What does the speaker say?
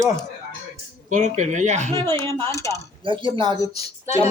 ก็เป็นไหมย่า ไม่เคยยังบ้านจัง เดี๋ยวคลิปหน้าจะ